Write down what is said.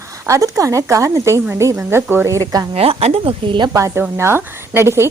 அதற்கான காரணத்தையும் வந்து இவங்க கூறியிருக்காங்க. அந்த வகையில பார்த்தோம்னா நடிகை